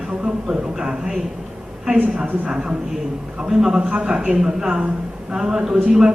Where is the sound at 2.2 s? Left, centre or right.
Centre.